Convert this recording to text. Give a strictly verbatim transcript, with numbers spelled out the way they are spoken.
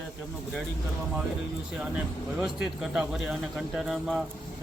તેમનું ગ્રેડિંગ કરવામાં આવી રહ્યું છે અને વ્યવસ્થિત કટા ભરી અને કન્ટેનરમાં.